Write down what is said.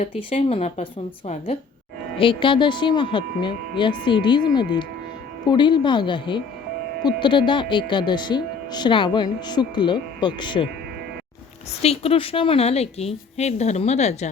अतिशय मनापासून स्वागत. एकादशी महात्म्य या सिरीजमधील पुढील भाग आहे पुत्रदा एकादशी, श्रावण शुक्ल पक्ष. श्रीकृष्ण म्हणाले की, हे धर्मराजा.